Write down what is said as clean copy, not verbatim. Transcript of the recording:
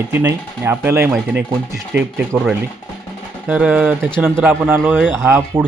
माहिती नाही आणि आपल्यालाही माहिती नाही कोणती स्टेप ते करू राहिली. तर त्याच्यानंतर आपण आलो आहे हा पुढ.